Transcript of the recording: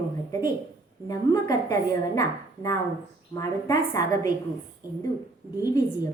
ಹತ್ತದೆ ನಮ್ಮ ಕರ್ತವ್ಯವನ್ನು ನಾವು ಮಾಡುತ್ತಾ ಸಾಗಬೇಕು ಎಂದು DVG.